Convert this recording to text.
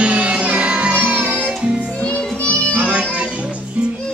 I like to eat.